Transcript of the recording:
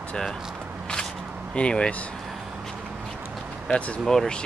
Anyways, that's his motor.